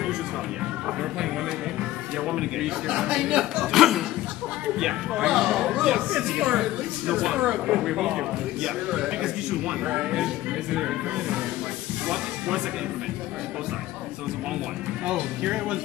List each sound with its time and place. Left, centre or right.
1.8 s speech: centre
15.0 s speech: centre